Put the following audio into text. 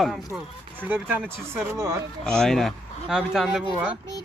Şurada bir tane çift sarılı var. Aynen. Ha, bir tane de bu var.